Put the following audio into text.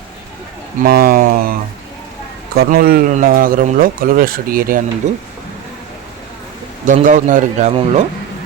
మా కర్నూలు నగరంలో Kalluru estate area నందు గంగావతి నగర్ గ్రామంలో.